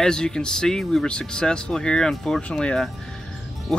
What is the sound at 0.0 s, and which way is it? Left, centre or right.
Speech, centre.